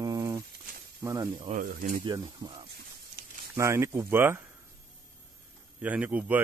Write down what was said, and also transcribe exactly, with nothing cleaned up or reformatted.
Mana nih? Oh, ini dia nih, maaf. Nah, ini kubah. Ya, ini kubah.